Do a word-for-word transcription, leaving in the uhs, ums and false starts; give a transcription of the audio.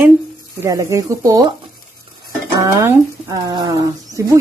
Ilalagay ko po ang uh, sibuyas.